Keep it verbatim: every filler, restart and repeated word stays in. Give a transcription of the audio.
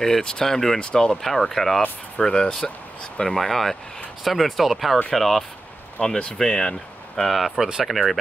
It's time to install the power cutoff for the, split in my eye. It's time to install the power cutoff on this van uh, for the secondary